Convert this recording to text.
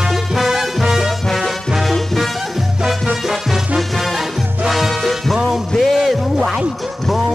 Bombeiro, ai,